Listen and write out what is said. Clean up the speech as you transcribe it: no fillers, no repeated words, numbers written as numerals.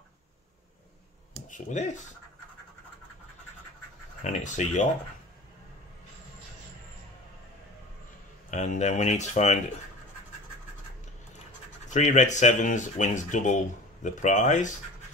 What's up with this? And it's a yacht. And then we need to find 3 red sevens wins double the prize.